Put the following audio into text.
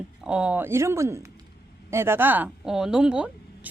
이런 분에다가 농분.